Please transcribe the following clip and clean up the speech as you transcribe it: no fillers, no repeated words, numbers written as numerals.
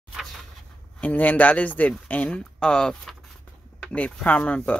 And then that is the end of the primer book.